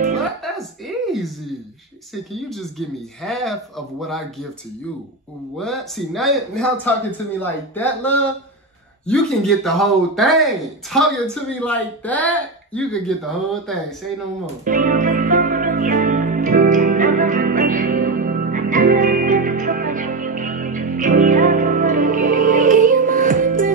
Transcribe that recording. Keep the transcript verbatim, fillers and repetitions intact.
What? That's easy. She said, can you just give me half of what I give to you? What? See, now, now talking to me like that, love, you can get the whole thing. Talking to me like that, you can get the whole thing. Say no more.